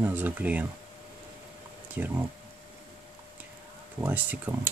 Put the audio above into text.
Заклеен термопластиком.